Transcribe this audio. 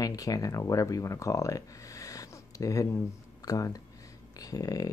Hand cannon or whatever you want to call it. The hidden gun. Okay.